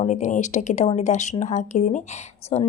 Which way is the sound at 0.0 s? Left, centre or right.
Left.